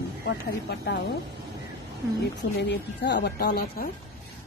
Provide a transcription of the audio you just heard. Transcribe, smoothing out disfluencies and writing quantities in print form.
पथरी पट्टा हो। यो खोलेर यति छ, अब तल छ।